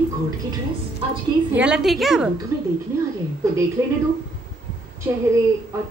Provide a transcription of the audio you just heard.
Coat की dress आज case ये वाला ठीक है अब? वो तुम्हें देखने आ रहे हैं तो देख लेने दो चेहरे और।